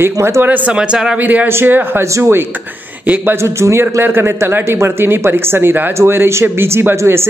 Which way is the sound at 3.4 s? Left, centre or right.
Right.